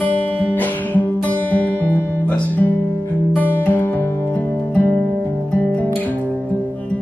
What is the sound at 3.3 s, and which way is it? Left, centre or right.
Music, left.